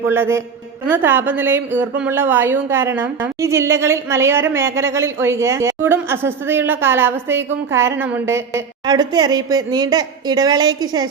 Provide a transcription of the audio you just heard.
ഉള്ളത്. ഉയർന്ന താപനിലയും ഈർപ്പമുള്ള വായുവും കാരണം ഈ ജില്ലകളിൽ മലയോര മേഖലകളിൽ ഒഴികെ ചൂടും അസ്വസ്ഥതയുള്ള കാലാവസ്ഥയ്ക്കും കാരണമുണ്ട്. അടുത്ത അറിയിപ്പ്. നീണ്ട ഇടവേളയ്ക്ക് ശേഷം.